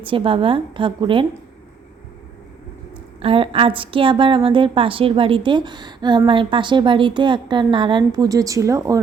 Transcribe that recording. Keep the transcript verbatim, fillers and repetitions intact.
বাবা ঠাকুরের। আর আজকে আবার আমাদের পাশের বাড়িতে, মানে পাশের বাড়িতে একটা নারায়ণ পুজো ছিল। ও।